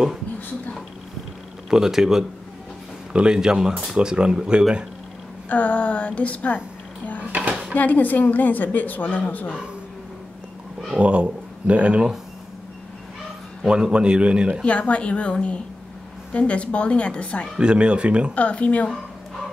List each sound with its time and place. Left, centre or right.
1.7 s speech: centre
3.1 s speech: centre
5.5 s a woman's voice: left
7.7 s a woman's voice: left
11.0 s speech: right
13.7 s a man's voice: centre
14.6 s a woman's voice: left
17.6 s a man's voice: centre
18.3 s a woman's voice: left